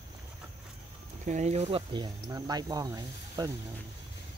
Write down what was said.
ថ្ងៃយករត់ទៀតបានដៃបងហើយពឹងហើយ។